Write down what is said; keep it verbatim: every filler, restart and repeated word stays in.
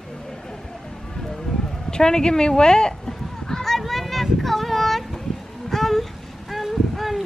Trying to get me wet? I want to come on. Um, um, um.